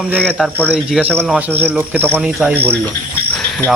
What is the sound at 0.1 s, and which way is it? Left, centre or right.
Speech, left.